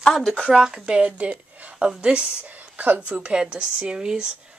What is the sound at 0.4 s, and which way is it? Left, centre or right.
A woman's voice, centre.